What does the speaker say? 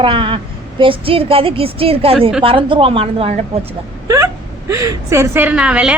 Bestie இருக்காது, கிஸ்டி இருக்காது, பறந்துருவான் மறந்து வாங்க போச்சுக்க. சரி சரி, நான்.